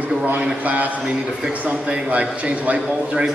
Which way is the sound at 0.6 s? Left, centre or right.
Right.